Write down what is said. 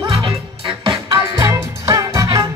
Aloha.